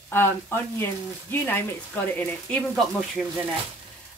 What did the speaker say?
onions, you name it, it's got it in it. Even got mushrooms in it.